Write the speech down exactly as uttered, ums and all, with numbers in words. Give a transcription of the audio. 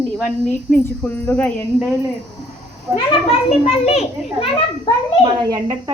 One week నుంచి ఫుల్గా ఎండే లేదు. మన ఎండకు.